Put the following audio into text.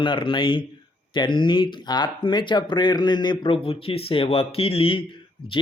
नाही. त्यांनी आत्म्याच्या प्रेरणेने प्रभूची सेवा केली. जे.